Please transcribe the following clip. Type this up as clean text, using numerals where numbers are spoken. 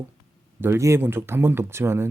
널기 해본 적도 한 번도 없지만은.